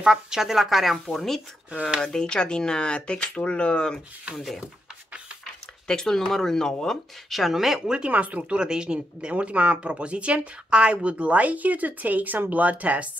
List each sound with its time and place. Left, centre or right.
0.0 s speech: centre
4.4 s speech: centre
5.9 s speech: centre
7.2 s speech: centre
8.1 s a woman's voice: right